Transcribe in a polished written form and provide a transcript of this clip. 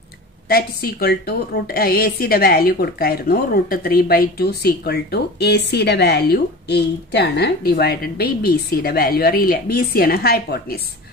That is equal to root A സിയുടെ value കൊടുക്കായിരുന്നു. √3 by 2 equal to A സിയുടെ value 8 ആണ്, divided by B സിയുടെ value അറിയില്ല. B C ആണ് ഹൈപ്പോട്ടനീസ്.